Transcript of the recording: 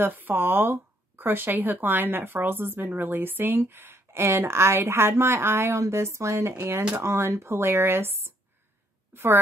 The fall crochet hook line that Furls has been releasing, and I'd had my eye on this one and on Polaris for